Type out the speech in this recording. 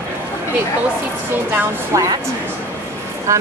Okay, both seats fold down flat.